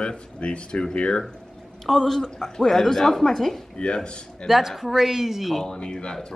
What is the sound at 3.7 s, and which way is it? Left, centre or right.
Speech, left.